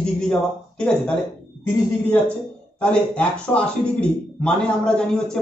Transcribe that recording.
Degree যাওয়া, ঠিক আছে? তাহলে 30 ডিগ্রি যাচ্ছে, তাহলে 180 ডিগ্রি মানে আমরা জানি হচ্ছে।